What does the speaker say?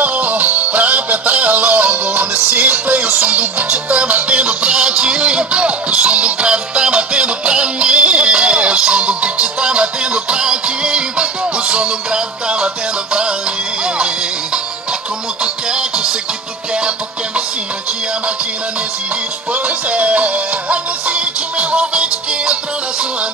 Pra apertar logo nesse play. O som do beat tá batendo pra ti, o som do grave tá batendo pra mim. O som do beat tá batendo pra ti, o som do grave tá batendo pra mim. É como tu quer, que eu sei que tu quer, porque viciante a batida nesse hit, pois é. É nesse ritmo envolvente que entrou na sua.